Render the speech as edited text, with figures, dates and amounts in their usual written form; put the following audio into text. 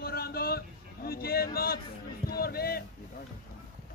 Foran da. Eugene Mats, nå står vi.